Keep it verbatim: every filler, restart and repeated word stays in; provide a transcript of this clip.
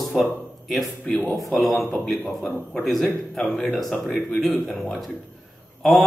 For F P O, follow on public offer. What is it? I have made a separate video, you can watch it. Or